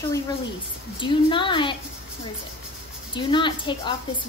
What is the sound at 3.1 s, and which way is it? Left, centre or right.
Speech, centre.